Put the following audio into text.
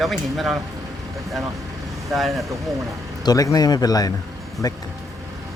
เราไม่เห็นมันเนาะ เนาะ ได้นะตัวมูน่ะ ตัวเล็กนี่ไม่เป็นไรนะ เล็ก